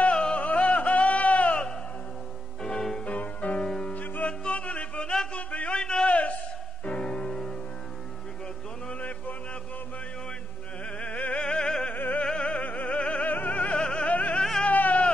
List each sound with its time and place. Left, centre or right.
0.0 s music: left
2.6 s music: centre
3.1 s music: left
3.6 s music: centre
3.9 s music: left; by 5.4 s centre
5.5 s a sound: left
6.8 s music: left
11.0 s music: left
11.9 s opera: left
12.3 s music: left
13.7 s music: centre
14.1 s music: left
14.6 s a sound: left